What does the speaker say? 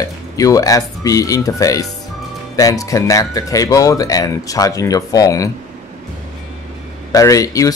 USB interface. Then connect the cable and charging your phone. Very